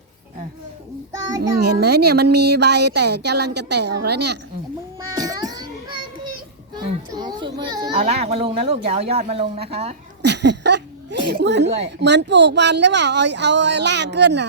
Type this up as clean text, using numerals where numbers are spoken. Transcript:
เห็นไหมเนี่ยมันมีใบแตกกำลังจะแตกออกแล้วเนี่ย เอารากมาลงนะลูกอย่าเอายอดมาลงนะคะ เหมือน ด้วย เหมือนปลูกมันหรือเปล่าเอารากขึ้นอ่ะ